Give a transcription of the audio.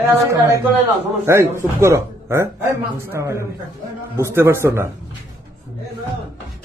এই চুপ করো। হ্যাঁ, বুঝতে পারছো না?